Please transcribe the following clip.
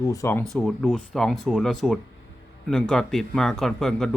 ดูสองสูตร ดูสองสูตรแล้วสูตร หนึ่งก็ติดมาก่อนเพื่อนก็ดู